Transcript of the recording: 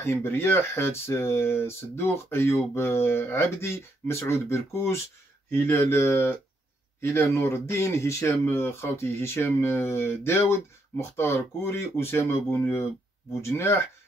رحيم برياح، حاج صدوق، أيوب عبدي، مسعود بركوس، هلال نور الدين، هشام خاوتي هشام داود، مختار كوري، أسامة بوجناح.